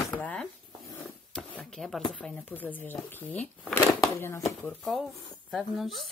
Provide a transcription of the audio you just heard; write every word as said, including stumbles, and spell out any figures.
Puzzle. Takie bardzo fajne puzzle zwierzaki. Z drewnianą figurką. Wewnątrz.